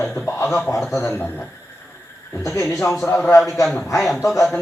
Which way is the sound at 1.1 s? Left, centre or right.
Left.